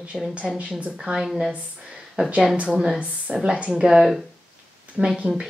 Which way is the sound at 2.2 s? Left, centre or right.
Right.